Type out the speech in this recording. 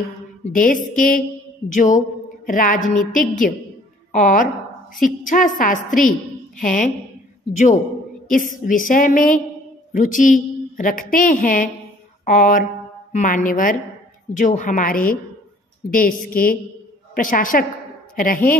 देश के जो राजनीतिज्ञ और शिक्षा शास्त्री हैं, जो इस विषय में रुचि रखते हैं और मान्यवर जो हमारे देश के प्रशासक रहे।